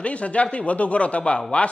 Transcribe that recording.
30,000થી વધુ ઘરો તબાહ.